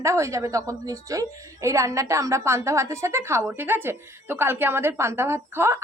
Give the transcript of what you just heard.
হয়ে যাবে, তখন তো নিশ্চয়ই এই রান্নাটা আমরা পান্তা ভাতের সাথে খাবো, ঠিক আছে? তো কালকে আমাদের পান্তা ভাত খাওয়া।